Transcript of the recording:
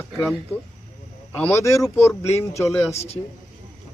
আক্রান্ত, আমাদের উপর ব্লেম চলে আসছে।